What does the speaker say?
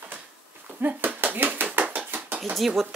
На, Иди вот.